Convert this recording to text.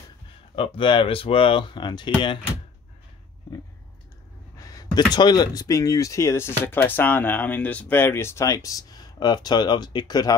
Up there as well, and here. The toilet is being used here. This is a Clesana. I mean, there's various types of toilet. It could